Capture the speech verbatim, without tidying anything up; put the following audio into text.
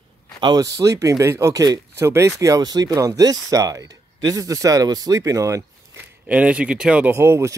I was sleeping, okay, so basically I was sleeping on this side. This is the side I was sleeping on. And as you can tell, the hole was